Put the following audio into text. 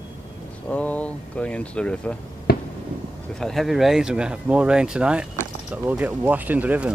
It's all going into the river. We've had heavy rains, we're going to have more rain tonight. That will get washed into the river.